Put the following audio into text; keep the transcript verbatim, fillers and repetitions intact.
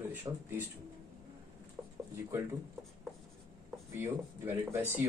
Ratio of these two is equal to B O divided by C O.